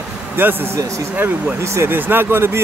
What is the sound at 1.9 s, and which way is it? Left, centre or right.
Speech, right.